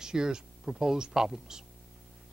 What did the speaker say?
Year's proposed problems.